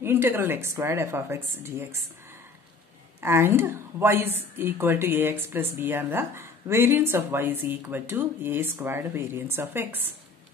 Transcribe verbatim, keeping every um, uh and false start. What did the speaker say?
Integral x squared f of x dx and y is equal to ax plus b and the variance of y is equal to a squared variance of x.